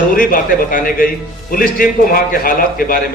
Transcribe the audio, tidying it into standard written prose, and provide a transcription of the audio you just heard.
जरूरी बातें बताने गई। पुलिस टीम को वहां के हालात के बारे में।